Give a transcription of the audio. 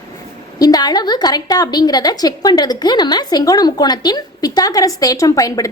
இந்த அளவு கரெக்டா அப்படிங்கிறத செக் பண்றதுக்கு நம்ம செங்கோண முக்கோணத்தின் பித்தாகரஸ் தேற்றம் பயன்படுத்தி.